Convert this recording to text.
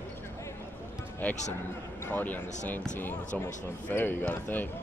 X and Cardi on the same team. It's almost unfair, you got to think.